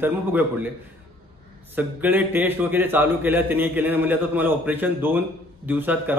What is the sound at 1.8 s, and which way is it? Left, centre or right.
A man's voice, centre.